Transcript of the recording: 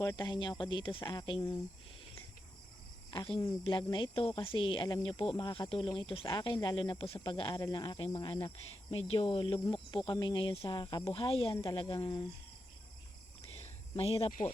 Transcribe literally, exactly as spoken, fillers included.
Suportahan niyo ako dito sa aking aking vlog na ito kasi alam niyo po makakatulong ito sa akin, lalo na po sa pag-aaral ng aking mga anak. Medyo lugmok po kami ngayon sa kabuhayan, talagang mahirap po.